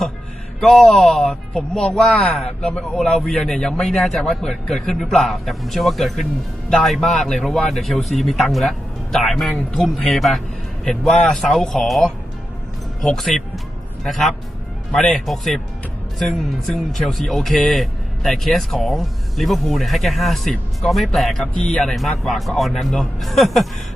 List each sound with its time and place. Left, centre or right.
0.6 s speech: centre
13.1 s speech: centre
21.6 s speech: centre
21.8 s speech: centre